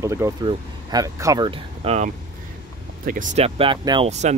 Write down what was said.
Able to go through, have it covered. Take a step back now. We'll send